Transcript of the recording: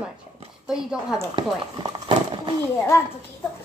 My turn. But you don't have a point. Yeah, that's okay though.